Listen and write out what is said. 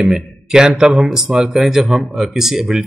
में। कैन तब हम इस्तेमाल करें जब हम किसी एबिलिटी।